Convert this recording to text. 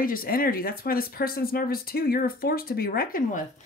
Energy. That's why this person's nervous too. You're a force to be reckoned with.